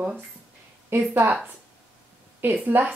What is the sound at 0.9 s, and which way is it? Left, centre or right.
Speech, right.